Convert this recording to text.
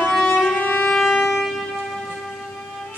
(no speech)